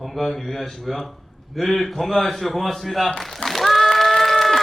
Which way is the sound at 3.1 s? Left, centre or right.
Centre.